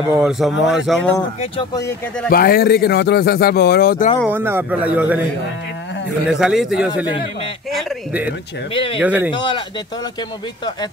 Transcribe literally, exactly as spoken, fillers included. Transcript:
Somos, somos. ¿Por qué Choco dice que es de la Va Henry, que nosotros de San Salvador, otra onda, va, pero la Jocelyn. ¿De dónde saliste, Jocelyn? Henry. De, Mire, de, Jocelyn. toda la- de todo lo que hemos visto,